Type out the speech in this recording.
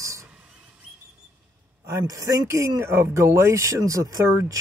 I'm thinking of Galatians, the third